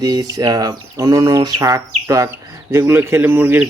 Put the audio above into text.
অন্য অন্য শাক টাক যেগুলো খেলে মুরগির।